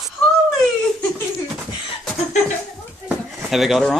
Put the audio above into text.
Holly! Have I got it wrong?